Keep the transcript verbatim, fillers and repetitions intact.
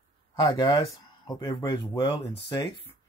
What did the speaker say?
Hi guys, hope everybody's well and safe.